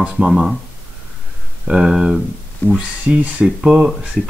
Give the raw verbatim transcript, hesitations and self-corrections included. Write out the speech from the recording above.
En ce moment. Euh, aussi, c'est pas, c'est